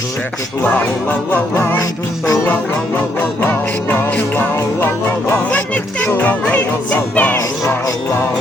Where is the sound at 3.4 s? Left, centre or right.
Left.